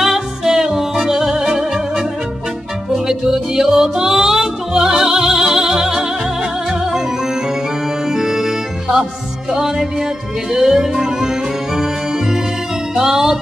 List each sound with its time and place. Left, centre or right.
0.0 s music: centre
3.1 s music: centre
8.1 s organ: centre
9.5 s music: centre